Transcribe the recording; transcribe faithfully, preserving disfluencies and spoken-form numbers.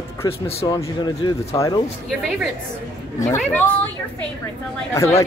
Christmas songs you're gonna do? The titles? Your favorites. Your favorites. All your favorites. I like. I like.